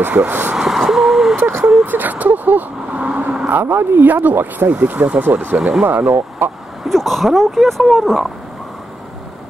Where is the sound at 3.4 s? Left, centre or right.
Right.